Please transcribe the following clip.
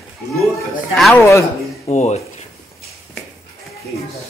Lucas. Ah, o outro. Que isso?